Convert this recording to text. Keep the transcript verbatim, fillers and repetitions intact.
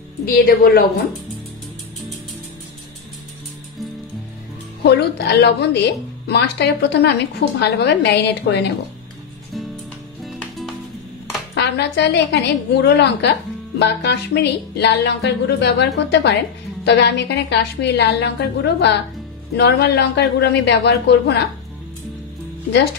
দিয়ে দেব লবণ। হলুদ আর লবণ দিয়ে মাছটাকে প্রথমে আমি খুব ভালোভাবে ম্যারিনেট করে নেব। আপনারা চাইলে এখানে গুঁড়ো লঙ্কা বা কাশ্মীরি লাল লঙ্কার গুঁড়ো ব্যবহার করতে পারেন, তবে আমি এখানে কাশ্মীরি লাল লঙ্কার গুঁড়ো বা নর্মাল লঙ্কার গুঁড়ো আমি ব্যবহার করব না। জাস্ট।